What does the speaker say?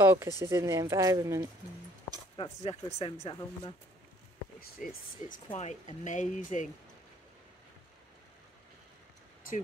Focus is in the environment. That's exactly the same as at home though. It's quite amazing. Two.